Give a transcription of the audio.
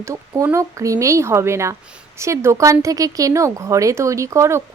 কোনো ক্রিমেই হবে না। সে দোকান থেকে কেনো, ঘরে তৈরি করো।